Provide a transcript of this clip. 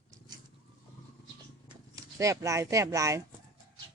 แซ่บหลายแซ่บหลาย